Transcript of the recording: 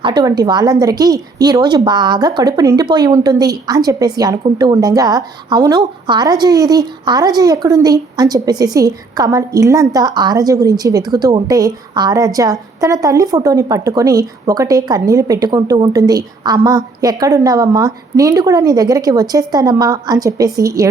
అటువంటి వాళ్ళందరికీ ఈరోజు బాగా కడుపు నిండిపోయి ఉంటుంది అని చెప్పేసి అనుకుంటూ ఉండగా, అవును ఆరాధ్య ఏది, ఆరాధ్య ఎక్కడుంది అని చెప్పేసి కమల్ ఇల్లంతా ఆరాధ్య గురించి వెతుకుతూ ఉంటే ఆరాధ్య తన తల్లి ఫోటోని పట్టుకొని ఒకటే కన్నీళ్ళు పెట్టుకుంటూ ఉంటుంది. అమ్మ ఎక్కడున్నావమ్మా, నేను కూడా నీ దగ్గరికి వచ్చేస్తానమ్మా అని చెప్పేసి.